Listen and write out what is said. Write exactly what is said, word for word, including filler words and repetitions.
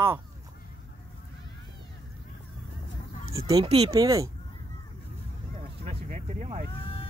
Ó. E tem pipa, hein, velho? É, se tivesse vento, teria mais.